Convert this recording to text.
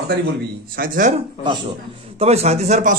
তাড়াতাড়ি বলবি, 37,500। তবে 37,500।